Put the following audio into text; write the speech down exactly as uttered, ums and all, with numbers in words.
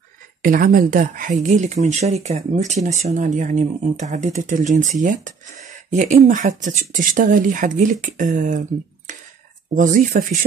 العمل ده هيجيلك من شركة multinationale، يعني متعددة الجنسيات، يا إما هتشتغلي هتجيلك آه، وظيفة في.